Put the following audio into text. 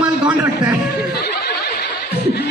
माल कौन रखता है?